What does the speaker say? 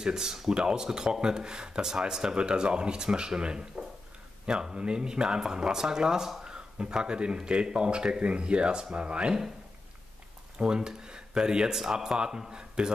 Jetzt gut ausgetrocknet, das heißt, da wird also auch nichts mehr schimmeln. Ja, nun nehme ich mir einfach ein Wasserglas und packe den Geldbaumsteckling hier erstmal rein und werde jetzt abwarten, bis er